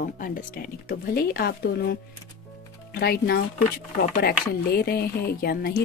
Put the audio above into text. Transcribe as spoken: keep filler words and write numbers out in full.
Understanding. तो भले ही आप दोनों राइट now कुछ प्रॉपर एक्शन ले रहे हैं या नहीं।